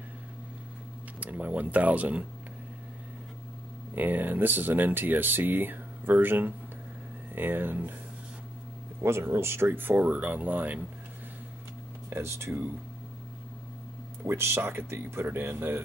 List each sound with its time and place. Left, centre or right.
1.2 s speech: centre
3.9 s speech: right
9.0 s speech: right
12.1 s speech: right
14.2 s speech: right